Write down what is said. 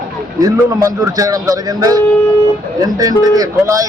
ఇల్లును మంజూరు చేయడం జరిగింది. ఇంటింటికి కుళాయి.